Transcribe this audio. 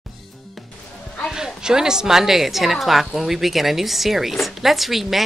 Join us Monday at 10 o'clock when we begin a new series, Let's Read Math.